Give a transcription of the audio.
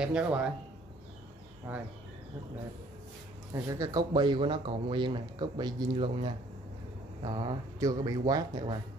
Đẹp nha các bạn. Rồi, rất đẹp. Cái cốc bi của nó còn nguyên nè, cốc bi zin luôn nha. Đó, chưa có bị quát nha các bạn.